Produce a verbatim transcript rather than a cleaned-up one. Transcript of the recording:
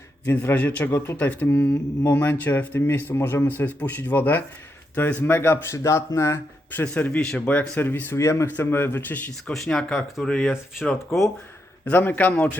Więc w razie czego tutaj w tym momencie, w tym miejscu możemy sobie spuścić wodę. To jest mega przydatne przy serwisie, bo jak serwisujemy, chcemy wyczyścić skośniaka, który jest w środku. Zamykamy oczywiście.